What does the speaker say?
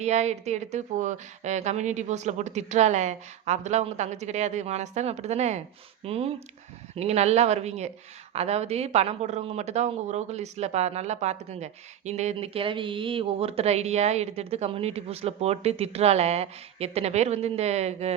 எடுத்து எடுத்து கம்யூனிட்டி போஸ்ட்டில் போட்டு திட்டுறாளே, அதெல்லாம் உங்கள் தங்கச்சி கிடையாது. மானஸ் தான், அப்படி தானே? நீங்கள் நல்லா வருவீங்க. அதாவது பணம் போடுறவங்க மட்டும் தான் உங்கள் உறவுகள் லிஸ்ட்டில் நல்லா பார்த்துக்குங்க. இந்த இந்த கிழவி ஒவ்வொருத்தர் ஐடியா எடுத்து எடுத்து கம்யூனிட்டி போஸ்ட்டில் போட்டு திட்டுறாளே, எத்தனை பேர் வந்து இந்த.